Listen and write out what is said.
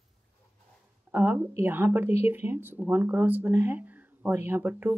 अब यहाँ पर देखिए फ्रेंड्स 1 क्रॉस बना है और यहाँ पर 2